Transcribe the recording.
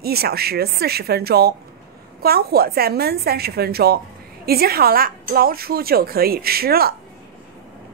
1小时40分钟，关火再焖30分钟，已经好了，捞出就可以吃了。